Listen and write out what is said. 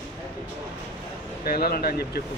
వెళ్ళాలంటే అని చెప్పి చెప్పు.